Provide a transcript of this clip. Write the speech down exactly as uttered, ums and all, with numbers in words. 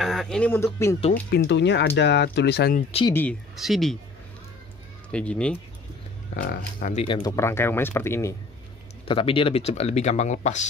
Nah, ini untuk pintu, pintunya ada tulisan C D, C D kayak gini. Nah, nanti untuk perangkai rumahnya seperti ini. Tetapi dia lebih cepat, lebih gampang lepas.